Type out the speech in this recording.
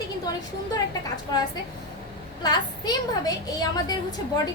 কিন্তু অনেক সুন্দর একটা কাজ করা আছে। প্লাস সেমভাবে এই আমাদের হচ্ছে বডি।